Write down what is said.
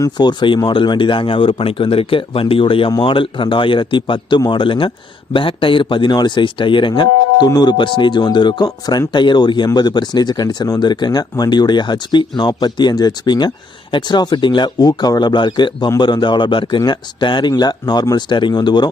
145 model வண்டி தாங்க விற்பனைக்கு வந்திருக்கு. வண்டியுடைய மாடல் 2010 மாடலுங்க. Back tyre 14 size டயருங்க. 90% வந்து இருக்கும். ஃப்ரண்ட் டயர் ஒரு 80% கண்டிஷன் வந்து இருக்குங்க. வண்டியுடைய ஹெச்பி 45 ஹெச்பிங்க. எக்ஸ்ட்ரா ஃபிட்டிங்கில் ஊக் அவைலபிளாக இருக்குது. பம்பர் வந்து அவைலபிளாக இருக்குங்க. ஸ்டேரிங்கில் நார்மல் ஸ்டேரிங் வந்து வரும்.